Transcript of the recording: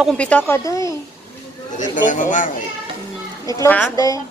Akong pitaka day. Dito lang mama. I-close day.